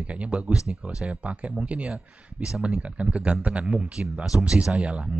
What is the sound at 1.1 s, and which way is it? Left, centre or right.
A man's voice, right.